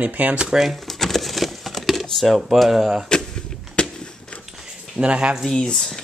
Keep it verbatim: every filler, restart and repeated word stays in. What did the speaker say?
Pam spray. So, but, uh, and then I have these.